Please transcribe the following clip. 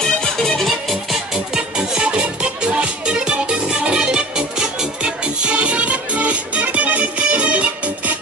(no speech)